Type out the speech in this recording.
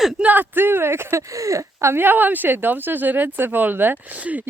Na tyłek. A miałam się dobrze, że ręce wolne.